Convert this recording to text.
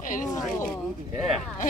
Yeah.